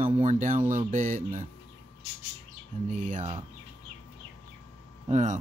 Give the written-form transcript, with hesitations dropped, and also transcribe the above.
Worn down a little bit, and the I don't know.